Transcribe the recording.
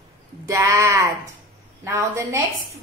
Dad. Now the next